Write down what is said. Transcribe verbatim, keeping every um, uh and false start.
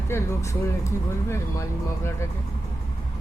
লোক শুনলে কি বলবে মালি মামলাটাকে?